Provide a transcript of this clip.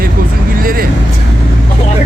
Beykoz'un gülleri.